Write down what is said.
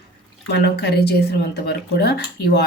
మనం కర్రీ చేసినంత వరకు కూడా ఈ.